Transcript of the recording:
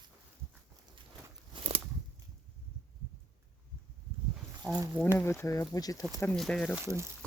아, 오늘부터요 무지 덥답니다, 여러분.